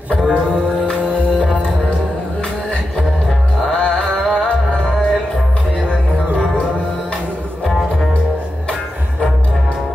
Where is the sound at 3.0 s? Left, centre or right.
Centre.